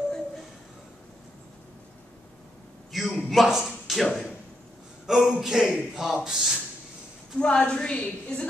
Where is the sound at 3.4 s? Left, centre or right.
Centre.